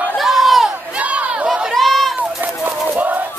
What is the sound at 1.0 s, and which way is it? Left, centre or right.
Battle cry, right.